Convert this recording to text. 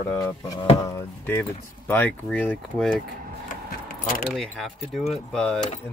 Up David's bike really quick. I don't really have to do it, but in